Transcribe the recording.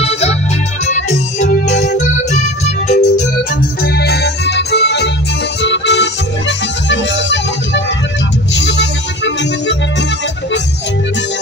(no speech)